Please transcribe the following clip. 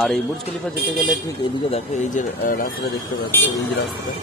আর এই Burj Khalifa যেতে গেলে ঠিক এদিকে দেখো, এই যে রাস্তাটা দেখতে পাচ্ছ, এই যে রাস্তা।